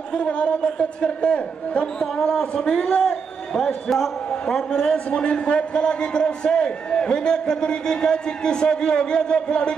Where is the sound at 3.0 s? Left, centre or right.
Centre.